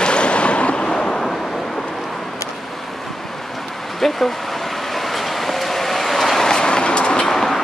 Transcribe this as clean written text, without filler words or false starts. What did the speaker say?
Bientôt.